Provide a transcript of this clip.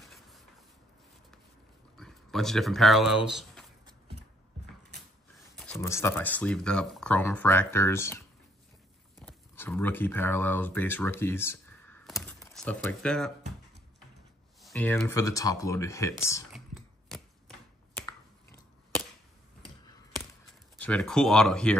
Bunch of different parallels. Some of the stuff I sleeved up, chrome refractors, some rookie parallels, base rookies, stuff like that. And for the top loaded hits. So we had a cool auto here.